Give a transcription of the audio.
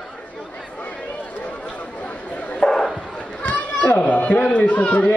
Evo ga, krenuli smo.